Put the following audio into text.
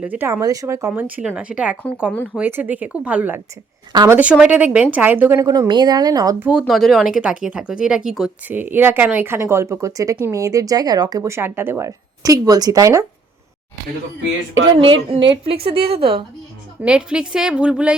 যেটা আমাদের সময় কমন ছিল না, সেটা এখন কমন হয়েছে দেখে খুব ভালো লাগছে। আমাদের সময়টা দেখবেন চায়ের দোকানে কোনো মেয়ে দাঁড়ালে না অদ্ভুত নজরে অনেকে তাকিয়ে থাকতো যে এরা কি করছে, এরা কেন এখানে গল্প করছে, এটা কি মেয়েদের জায়গা রকে বসে আড্ডা দেওয়ার? ঠিক বলছি তাই না? এটা তো পেশ। এটা নেটফ্লিক্সে দিয়েছে তো, নেটফ্লিক্সে ভুলভুলাই।